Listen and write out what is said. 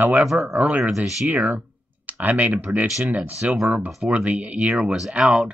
However, earlier this year, I made a prediction that silver, before the year was out,